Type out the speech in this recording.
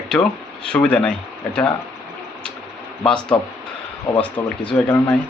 একটু সুবিধা নাই, এটা বাস্তব, অবাস্তবের কিছু এখানে নাই।